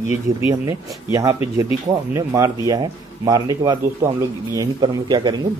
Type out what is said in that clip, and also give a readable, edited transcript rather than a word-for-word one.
ये झिर्री हमने यहाँ पे झिर्री को हमने मार दिया है। मारने के बाद दोस्तों हम लोग यहीं पर हम लोग क्या करेंगे,